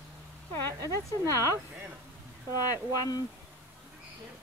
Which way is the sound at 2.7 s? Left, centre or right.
Left.